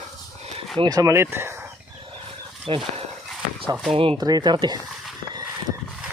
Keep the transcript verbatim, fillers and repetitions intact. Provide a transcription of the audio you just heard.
Yung isa maliit. Ayun. Saktong three thirty.